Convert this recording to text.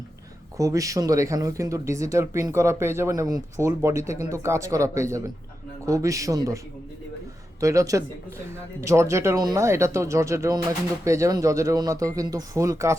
খুবই সুন্দর। এখানেও কিন্তু ডিজিটাল প্রিন্ট করা পেয়ে যাবেন এবং ফুল বডিতে কিন্তু কাজ করা পেয়ে যাবেন, খুবই সুন্দর। তো এটা হচ্ছে জর্জেটের ওড়না, এটা তো জর্জেটের ওড়না কিন্তু পেয়ে যাবেন। জর্জেটের ওড়নাতেও কিন্তু ফুল কাজ।